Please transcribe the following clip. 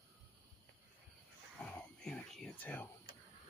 Oh man, I can't tell.